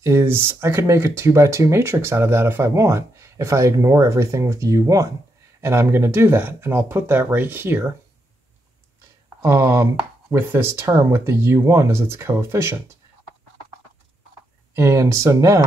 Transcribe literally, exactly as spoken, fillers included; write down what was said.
Is I could make a two by two matrix out of that if I want, if I ignore everything with U one. And I'm gonna do that, and I'll put that right here um, with this term with the U one as its coefficient. And so now